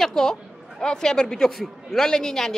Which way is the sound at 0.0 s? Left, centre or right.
Centre.